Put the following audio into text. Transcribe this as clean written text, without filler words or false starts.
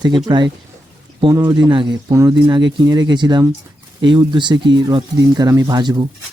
থেকে প্রায় 15 দিন আগে কিনে রেখেছিলাম এই উদ্দেশ্যে কি রথ দিনকার আমি ভাজবো।